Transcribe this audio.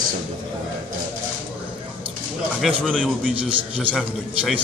So difficult about that? I guess really it would be just having to chase.